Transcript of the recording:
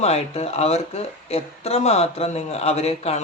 ആയിട്ട് അവർക്ക് എത്രമാത്രം നിങ്ങൾ അവരെ.